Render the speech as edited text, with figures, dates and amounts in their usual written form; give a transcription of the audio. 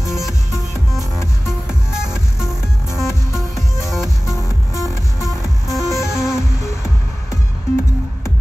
(no speech)